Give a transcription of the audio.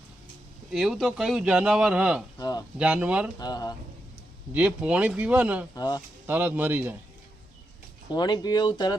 એવું તો કયું જનાવર હ? હા. જાનવર. હા હા. જે પોણી પીવે ને તરત મરી જાય. પાણી પીવે એવું તરત.